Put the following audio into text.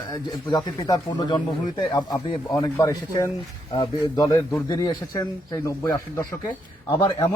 জাতির পিতার পূর্ণ জন্মভূমিতে আপনি অনেকবার এসেছেন, দলের দুর্দিনই এসেছেন সেই 90-80 দশকে। আবার এমন।